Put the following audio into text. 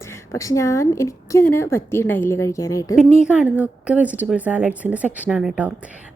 പക്ഷെ എനിക്കങ്ങനെ പറ്റിയിട്ടുണ്ടായില്ല കഴിക്കാനായിട്ട്. പിന്നെ ഈ കാണുന്നതൊക്കെ വെജിറ്റബിൾ സാലഡ്സിന്റെ സെക്ഷനാണ് കേട്ടോ.